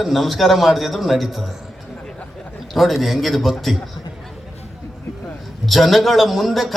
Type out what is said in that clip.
ನಮಸ್ಕಾರ ಮಾಡದಿದ್ರು ನಡೀತದೆ. ನೋಡಿ, ಇದು ಹೆಂಗಿದೆ ಭಕ್ತಿ. ಜನಗಳ ಮುಂದೆ.